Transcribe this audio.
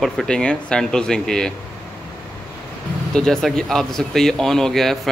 Fitting है सेंट्रो zinc की ये। तो जैसा कि आप देख सकते हैं ये ऑन हो गया है।